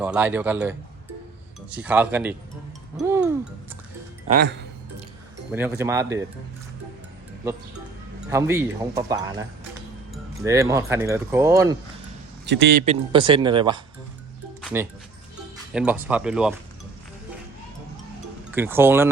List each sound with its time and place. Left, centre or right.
0.0 s speech: centre
3.0 s music: centre
4.3 s speech: right
5.5 s speech: centre
8.3 s speech: centre
12.5 s speech: right
12.8 s speech: centre
14.6 s music: centre
15.5 s speech: centre
18.5 s speech: centre